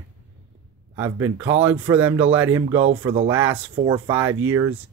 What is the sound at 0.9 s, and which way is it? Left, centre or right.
Speech, centre.